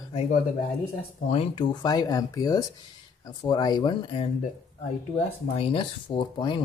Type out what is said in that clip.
I got the values as 0.25 amperes for I1 and I2 as minus 4.1.